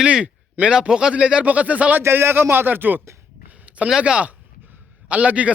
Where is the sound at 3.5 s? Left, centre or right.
Right.